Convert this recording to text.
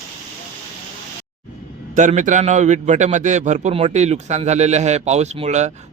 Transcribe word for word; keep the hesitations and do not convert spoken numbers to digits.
तर मित्रांनो, वीटभट्ट्यामध्ये भरपूर मोठी नुकसान झालेले आहे पाऊसमुळं.